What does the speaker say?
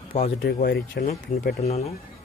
Positive wire ఇచ్చాను, pin పెట్టున్నాను.